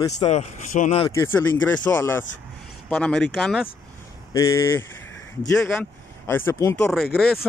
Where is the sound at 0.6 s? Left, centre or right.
Left.